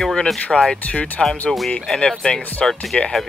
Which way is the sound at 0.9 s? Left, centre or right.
Left.